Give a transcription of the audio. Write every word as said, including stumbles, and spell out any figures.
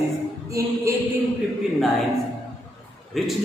In eighteen fifty-nine, written.